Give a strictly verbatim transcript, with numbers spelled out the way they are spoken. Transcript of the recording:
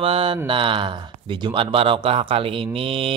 Nah, di Jumat Barokah kali ini.